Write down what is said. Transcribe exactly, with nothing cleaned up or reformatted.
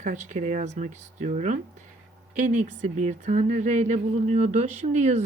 Kaç kere yazmak istiyorum. N eksi bir tane R ile bulunuyordu. Şimdi yazıyorum.